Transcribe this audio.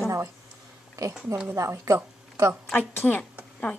That way. Okay, we gotta go that way. Go. Go. I can't. No, I